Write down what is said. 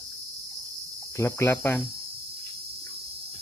Gelap-gelapan.